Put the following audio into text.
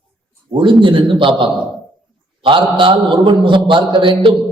ஒளிஞ்சு நின்று பார்ப்பாங்க. பார்த்தால் ஒருவன் முகம் பார்க்க வேண்டும்.